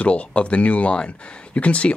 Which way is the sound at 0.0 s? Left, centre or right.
Left.